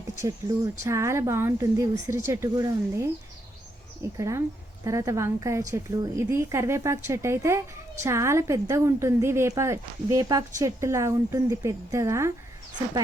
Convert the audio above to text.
చెట్లు చాలా బాగుంటుంది. ఉసిరి చెట్టు కూడా ఉంది ఇక్కడ. తర్వాత వంకాయ చెట్లు. ఇది కరివేపాకు చెట్టు అయితే చాలా పెద్దగా ఉంటుంది. వేపాకు చెట్టు లాగా ఉంటుంది పెద్దగా. అసలు.